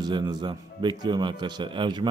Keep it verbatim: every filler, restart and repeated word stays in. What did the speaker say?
Üzerinizden. Bekliyorum arkadaşlar. Ercüment.